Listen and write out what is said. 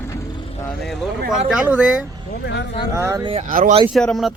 અને લોટ કામ ચાલુ છે અને આરો આઈસર હમણાં.